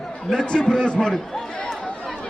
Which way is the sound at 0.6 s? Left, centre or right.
Left.